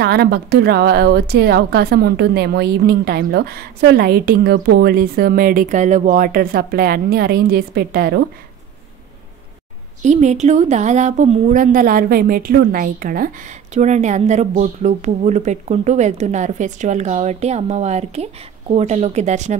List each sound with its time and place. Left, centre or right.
0.0 s a woman's voice: right
10.0 s a woman's voice: right